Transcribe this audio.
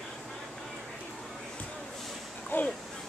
Oh!